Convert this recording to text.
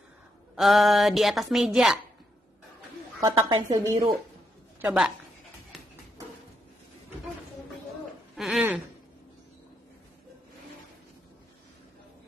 Di atas meja. Kotak pensil biru. Coba. Pensil biru.